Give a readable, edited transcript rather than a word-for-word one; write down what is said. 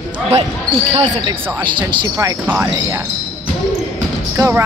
But because of exhaustion, she probably caught it, yeah. Go,